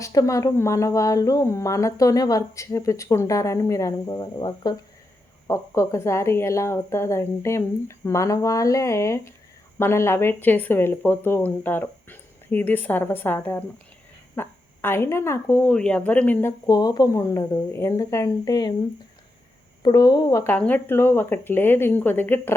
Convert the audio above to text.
Customer మన వాళ్ళు మనతోనే వర్క్ చేయించుకుంటారని మీరు అనుకోవాలి. ఒక్కొక్కసారి ఎలా అవుతుందంటే మన వాళ్ళే మనల్ని అవాయిడ్ చేసి వెళ్ళిపోతూ ఉంటారు. ఇది సర్వసాధారణం. అయినా నాకు ఎవరి మీద కోపం ఉండదు. ఎందుకంటే ఇప్పుడు ఒక అంగట్లో ఒకటి లేదు, ఇంకో దగ్గర.